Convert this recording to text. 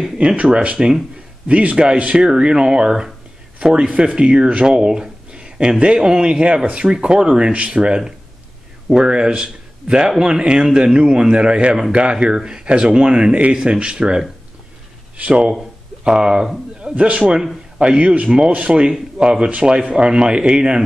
Interesting, these guys here, you know, are 40, 50 years old, and they only have a 3/4 inch thread, whereas that one and the new one that I haven't got here has a 1 1/8 inch thread. So this one I use mostly of its life on my 8N.